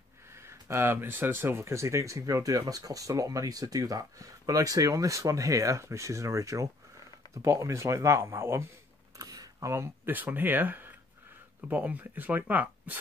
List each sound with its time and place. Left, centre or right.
0.3 s speech: right
9.1 s a sound: right
9.7 s speech: right
10.1 s speech: right